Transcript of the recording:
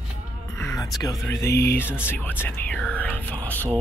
Let's go through these and see what's in here. Fossil.